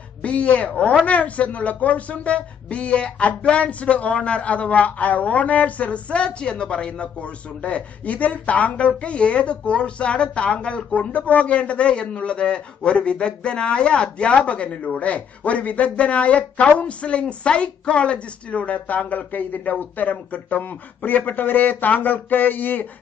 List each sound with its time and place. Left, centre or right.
0.2 s speech: left